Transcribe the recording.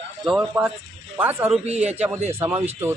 जवळपास 5 आरोपी याच्यामध्ये समाविष्ट होते.